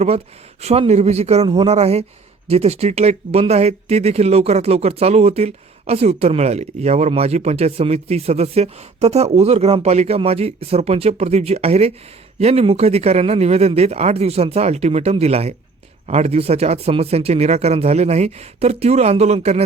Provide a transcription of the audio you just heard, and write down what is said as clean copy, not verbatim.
संदर्भात श्वान निर्बीजीकरण होणार आहे, जिथे स्ट्रीट लाईट बंद आहेत ते देखील लवकरात लवकर चालू होतील असे उत्तर मिळाले. यावर माजी पंचायत समिती सदस्य तथा ओझर ग्रामपालिका माजी सरपंच प्रदीपजी आहिरे यांनी मुख्याधिकाऱ्यांना निवेदन देत 8 दिवसांचा अल्टिमेटम दिला आहे. 8 दिवसाच्या आत समस्यांचे निराकरण झाले नाही तर तीव्र आंदोलन करण्यात.